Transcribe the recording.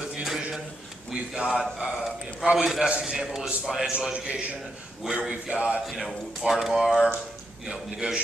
Univision. We've got, probably the best example is financial education, where we've got, part of our, negotiation.